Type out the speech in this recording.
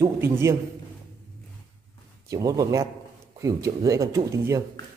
Trụ tình riêng 1,1 triệu một mét, khuỷu 1,5 triệu, còn trụ tình riêng.